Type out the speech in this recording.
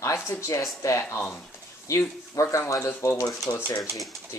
I suggest that you work on one of those bulwarks closer to